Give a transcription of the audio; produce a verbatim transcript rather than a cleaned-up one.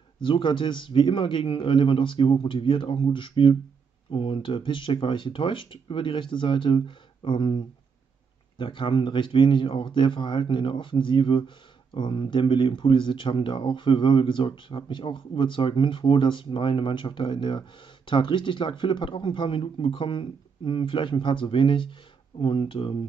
Sokratis, wie immer gegen äh, Lewandowski hoch motiviert, auch ein gutes Spiel. Und äh, Piszczek war ich enttäuscht über die rechte Seite. Ähm, da kam recht wenig, auch sehr verhalten in der Offensive. Ähm, Dembele und Pulisic haben da auch für Wirbel gesorgt, hat mich auch überzeugt. Bin froh, dass meine Mannschaft da in der Tat richtig lag. Philipp hat auch ein paar Minuten bekommen, hm, vielleicht ein paar zu wenig. Und ähm,